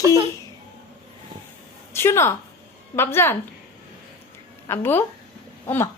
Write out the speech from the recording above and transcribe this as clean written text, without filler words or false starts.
কি শুনো বাবজান, আব্বু, ওমা।